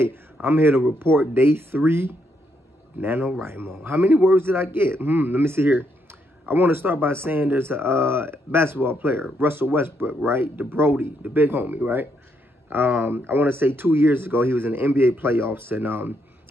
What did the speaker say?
I'm here to report day 3 NaNoWriMo. How many words did I get? Let me see here. I want to start by saying there's a basketball player, Russell Westbrook, right? The Brody, the big homie, right? I want to say 2 years ago, he was in the NBA playoffs, and